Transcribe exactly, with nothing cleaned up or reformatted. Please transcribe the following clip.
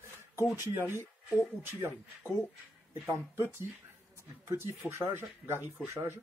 Ko-uchigari, O-uchigari. Ko étant petit, petit fauchage, gari fauchage.